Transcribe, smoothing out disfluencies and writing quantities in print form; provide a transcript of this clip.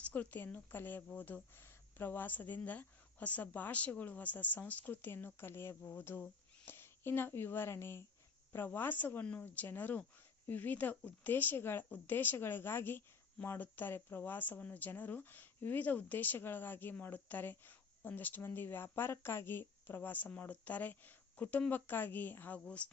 ಸಂಸ್ಕೃತಿಯನ್ನು ಕಲಿಯಬಹುದು. ಪ್ರವಾಸದಿಂದ ಹೊಸ ಭಾಷೆಗಳು, ಹೊಸ ಸಂಸ್ಕೃತಿಯನ್ನು ಕಲಿಯಬಹುದು. ಇನ್ನು ವಿವರಣೆ: ಪ್ರವಾಸವನ್ನು ಜನರು ವಿವಿಧ ಉದ್ದೇಶಗಳಿಗಾಗಿ ಮಾಡುತ್ತಾರೆ. ಪ್ರವಾಸವನ್ನು ಜನರು ವಿವಿಧ ಉದ್ದೇಶಗಳಿಗಾಗಿ ಮಾಡುತ್ತಾರೆ. ಒಂದಷ್ಟು ಮಂದಿ ವ್ಯಾಪಾರಕ್ಕಾಗಿ ಪ್ರವಾಸ ಮಾಡುತ್ತಾರೆ, ಕುಟುಂಬಕ್ಕಾಗಿ ಹಾಗೂ.